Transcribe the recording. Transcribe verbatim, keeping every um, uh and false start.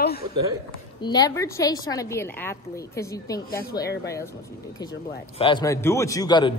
What the heck? Never chase trying to be an athlete because you think that's what everybody else wants you to do because you're black. Fast, man. Do what you gotta